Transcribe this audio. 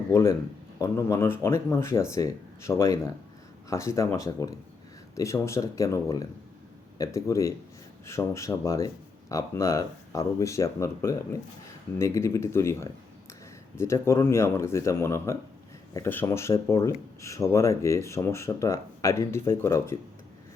বলেন, অন্য মানুষ, অনেক মানুষই আছে, সবাই না, হাসি তামাশা করে। তো এই সমস্যাটা কেন বলেন? এতে করে সমস্যা বাড়ে, আপনার আরও বেশি আপনার উপরে আপনি নেগেটিভিটি তৈরি হয়। যেটা করণীয় আমার কাছে যেটা মনে হয়, একটা সমস্যায় পড়লে সবার আগে সমস্যাটা আইডেন্টিফাই করা উচিত।